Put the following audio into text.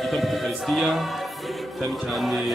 Igitambo cy'Ukaristiya cyane cyane.